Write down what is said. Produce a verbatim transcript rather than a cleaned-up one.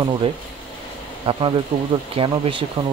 উড়ে, আপনাদের কবুতর কেন বেশিক্ষণ।